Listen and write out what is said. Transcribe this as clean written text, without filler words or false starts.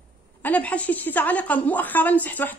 أنا بحال شي تعاليق مؤخرا مسحت واحد.